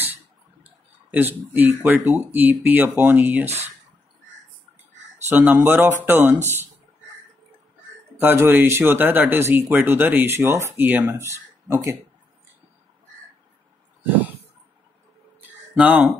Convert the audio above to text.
Is equal to EP upon ES. So number of turns का जो ratio होता है, that is equal to the ratio of EMFs. Okay. Now